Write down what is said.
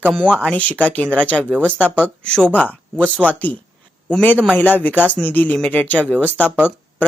कमवा आणि शिका केंद्राच्या व्यवस्थापक शोभा व स्वाती, उमेद महिला विकास निधी लिमिटेडच्या व्यवस्थापक.